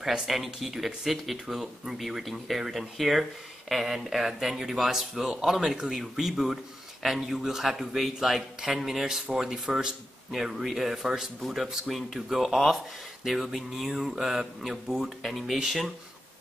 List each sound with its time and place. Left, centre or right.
0.3 s speech: centre